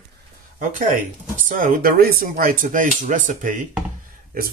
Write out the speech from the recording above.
Okay, so the reason why today's recipe is